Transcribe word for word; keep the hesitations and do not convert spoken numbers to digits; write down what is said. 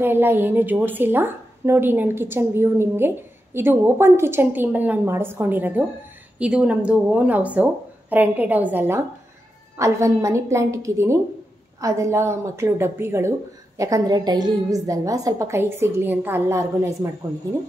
ಎಲ್ಲ ಏನು ಜೋಡಿಸಿಲ್ಲ. ನೋಡಿ ನನ್ನ ಕಿಚನ್ ವ್ಯೂ ನಿಮಗೆ. ಇದು ಓಪನ್ ಕಿಚನ್ ಥೀಮಲ್ಲಿ ನಾನು ಮಾಡಿಸ್ಕೊಂಡಿರೋದು. ಇದು ನಮ್ಮದು own house, rented house ಅಲ್ಲ. ಅಲ್ಲಿ ಒಂದು ಮನಿ ಪ್ಲ್ಯಾಂಟ್ ಇಕ್ಕಿದ್ದೀನಿ. ಅದೆಲ್ಲ ಮಕ್ಕಳು ಡಬ್ಬಿಗಳು, ಯಾಕಂದರೆ ಡೈಲಿ ಯೂಸ್ದಲ್ವ, ಸ್ವಲ್ಪ ಕೈಗೆ ಸಿಗಲಿ ಅಂತ ಎಲ್ಲ ಆರ್ಗನೈಸ್ ಮಾಡ್ಕೊಂಡಿದ್ದೀನಿ.